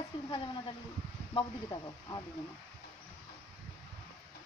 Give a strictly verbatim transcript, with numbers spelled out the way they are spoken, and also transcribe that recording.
Ice cream খাওয়া যাবে না তাহলে বাবুর দিকে তাকাও, আমার দিকে না।